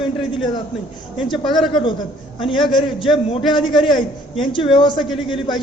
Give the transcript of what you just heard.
Entry दिल्या जात नाही, यांचे पगार कट होतात आणि ह्या घरी जे मोठे अधिकारी आहेत यांची व्यवस्था केली गेली पाहिजे.